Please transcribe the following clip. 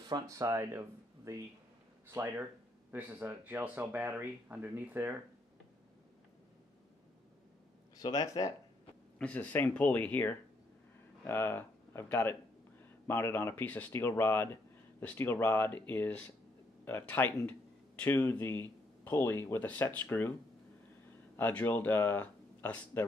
Front side of the slider. This is a Gelcell battery underneath there. So that's that. This is the same pulley here. I've got it mounted on a piece of steel rod. The steel rod is tightened to the pulley with a set screw. I drilled the